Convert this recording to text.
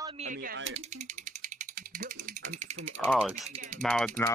At me again. I'm from Oh, it's now.